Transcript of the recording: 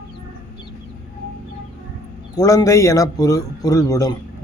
குழந்தை என பொருள்படும்.